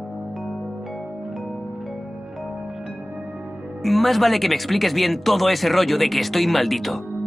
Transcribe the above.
Más vale que me expliques bien todo ese rollo de que estoy maldito.